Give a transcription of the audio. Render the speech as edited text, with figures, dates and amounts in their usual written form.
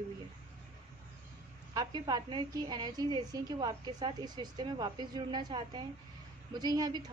हुई है। आपके पार्टनर की एनर्जीज ऐसी हैं कि वो आपके साथ इस रिश्ते में वापस जुड़ना चाहते हैं। मुझे यहाँ अभी।